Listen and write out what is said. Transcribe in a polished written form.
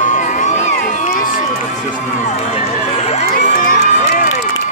Where is she?